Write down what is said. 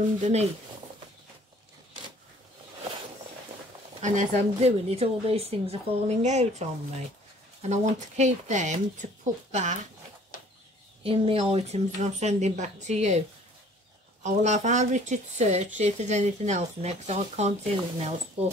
Underneath. And as I'm doing it, all these things are falling out on me. And I want to keep them to put back in the items that I'm sending back to you. I will have our Richard search, see if there's anything else in there, because I can't see anything else, but